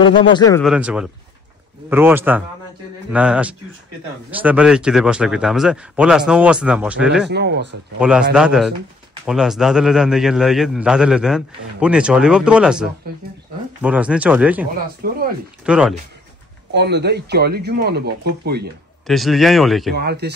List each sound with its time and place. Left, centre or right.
0.0 s speech: centre
0.7 s a man's voice: centre
7.2 s speech: right
8.0 s a man's voice: centre
15.0 s speech: right
15.6 s speech: centre
16.7 s speech: right
19.0 s a man's voice: centre
20.0 s speech: right